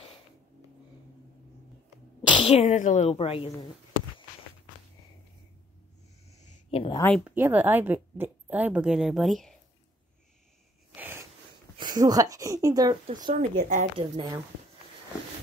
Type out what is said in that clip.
Yeah, that's a little bright, isn't it? You have an eye booger there, buddy. What? They're starting to get active now.